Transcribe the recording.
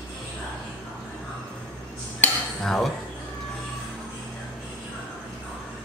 Now.